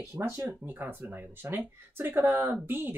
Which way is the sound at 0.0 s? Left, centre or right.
Right.